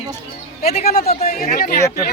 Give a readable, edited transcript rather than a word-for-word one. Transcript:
এদিকে না তো। এই একটা।